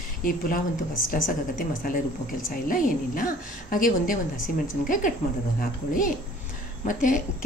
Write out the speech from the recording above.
ಈ ಪುಲಾವ್ ಅಂತೂ ಫಸ್ಟ್ ಕ್ಲಾಸಾಗುತ್ತೆ, ಮಸಾಲೆ ರುಬ್ಬೋ ಕೆಲಸ ಇಲ್ಲ, ಏನಿಲ್ಲ. ಹಾಗೆ ಒಂದೇ ಒಂದು ಹಸಿಮೆಣಸಿನ್ಕಾಯಿ ಕಟ್ ಮಾಡಿರೋದು ಹಾಕ್ಕೊಳ್ಳಿ. ಮತ್ತು.